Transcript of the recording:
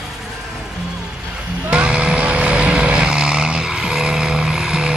(no speech)